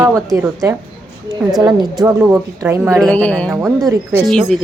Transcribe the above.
ಹೊತ್ತಿರುತ್ತೆ. ಒಂದ್ಸಲ ನಿಜವಾಗ್ಲೂ ಹೋಗಿ ಟ್ರೈ ಮಾಡಿ ಅಂತ ನನ್ನ ಒಂದು ರಿಕ್ವೆಸ್ಟ್.